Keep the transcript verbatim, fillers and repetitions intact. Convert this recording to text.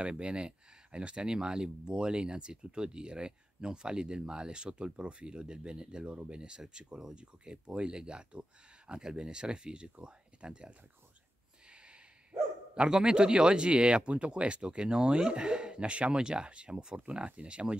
Bene ai nostri animali vuole innanzitutto dire non fargli del male sotto il profilo del, bene, del loro benessere psicologico, che è poi legato anche al benessere fisico e tante altre cose. L'argomento di oggi è appunto questo, che noi nasciamo già, siamo fortunati, nasciamo